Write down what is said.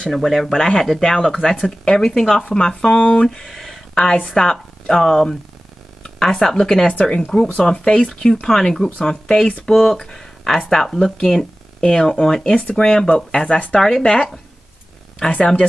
Or whatever, but I had to download because I took everything off of my phone. I stopped looking at certain groups on Facebook, couponing groups on Facebook. I stopped looking on Instagram, but as I started back, I said I'm just